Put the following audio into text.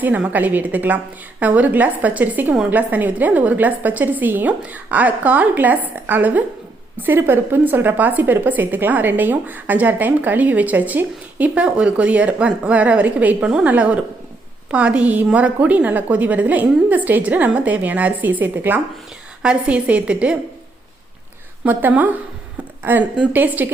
நம்ம கழுவி எடுத்துக்கலாம். ஒரு கிளாஸ் பச்சரிசிக்கு 3 கிளாஸ் தண்ணி ஊற்றிட்டு அந்த ஒரு கிளாஸ் பச்சரிசியையும் 1/4 கிளாஸ் அளவு சிறு பருப்புன்னு சொல்கிற பாசி பருப்பை சேர்த்துக்கலாம். ரெண்டையும் 5-6 டைம் கழுவி வச்சாச்சு. இப்போ ஒரு கொதி வர வரைக்கும் வெயிட் பண்ணுவோம். நல்லா ஒரு பாதி முறை கூடி நல்லா கொதி வருதுல. இந்த ஸ்டேஜில் நம்ம தேவையான அரிசியை சேர்த்துக்கலாம். அரிசியை சேர்த்துட்டு மொத்தமாக டேஸ்ட்டுக்கு.